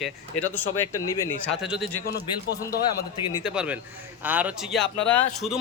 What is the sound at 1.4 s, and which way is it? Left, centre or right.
Speech, centre.